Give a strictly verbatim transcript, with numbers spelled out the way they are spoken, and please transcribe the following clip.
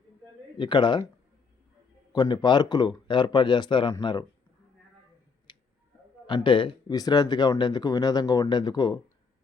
ఇక్కడ కొన్ని పార్కులు ఏర్పాటు చేస్తారంటున్నారు. అంటే విశ్రాంతిగా ఉండేందుకు, వినోదంగా ఉండేందుకు.